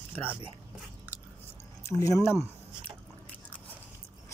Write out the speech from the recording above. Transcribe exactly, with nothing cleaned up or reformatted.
Grabe. Ang linamnam.